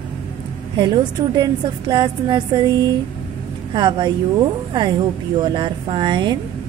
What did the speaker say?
Hello students of class nursery. How are you? I hope you all are fine.